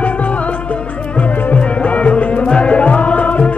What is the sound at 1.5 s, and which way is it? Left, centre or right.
Music, left.